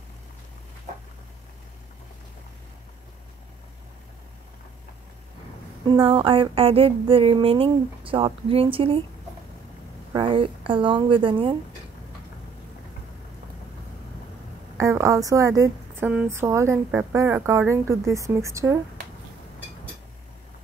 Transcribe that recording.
Now I've added the remaining chopped green chili, fry along with onion. I've also added some salt and pepper according to this mixture.